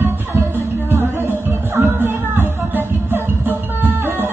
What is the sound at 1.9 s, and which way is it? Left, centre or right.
Music, right.